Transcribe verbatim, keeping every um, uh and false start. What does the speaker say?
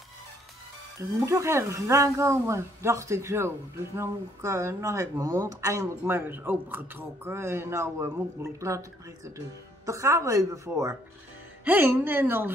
Dat moet toch ergens vandaan komen, dacht ik zo. Dus nou, moet ik, uh, nou heb ik mijn mond eindelijk maar eens opengetrokken. En nou uh, moet ik bloed laten prikken. Dus daar gaan we even voor. Heen en dan.